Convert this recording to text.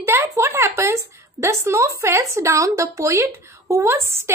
That what happens? The snow falls down. The poet who was